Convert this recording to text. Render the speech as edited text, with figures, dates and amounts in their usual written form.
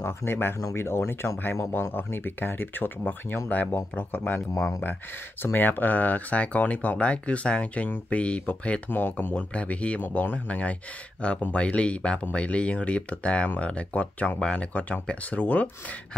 អរគ្នាបាទក្នុងវីដេអូនេះចង់បង្ហាញមកបងប្អូនគ្នាពីការរៀបឈុតរបស់ខ្ញុំដែលបងប្រុសគាត់បានកំងបាទសម្រាប់ខ្សែកនេះផងដែរគឺសាងចេញពីប្រភេទថ្មក្រមួនព្រះវិហារមកបងណាហ្នឹងហើយ8លីបាទ8លីយើងរៀបទៅតាមដែលគាត់ចង់បានដែលគាត់ចង់ពាក់ស្រួល។